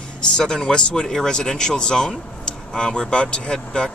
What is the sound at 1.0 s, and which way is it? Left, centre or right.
Speech, centre.